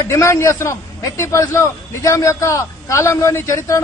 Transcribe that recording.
Demand చేస్తున్నాం. ఎట్టి పరిస్థితుల్లో నిజాం యొక్క కాలంలోని చరిత్రను.